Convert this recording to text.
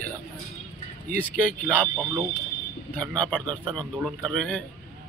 जाता है। इसके खिलाफ हम लोग धरना प्रदर्शन आंदोलन कर रहे हैं।